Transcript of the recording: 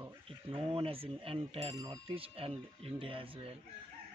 It's known as in entire Northeast and India as well.